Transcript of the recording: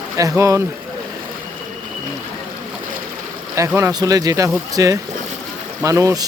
এখন আসলে যেটা হচ্ছে, মানুষ।